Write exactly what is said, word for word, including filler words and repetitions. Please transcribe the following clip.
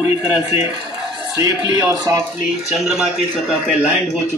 पूरी तरह से सेफली और सॉफ्टली चंद्रमा के सतह पे लैंड हो चुका।